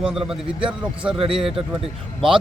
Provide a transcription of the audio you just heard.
వందల మంది విద్యార్థులు ఒకసారి రెడీ అయ్యేటటువంటి.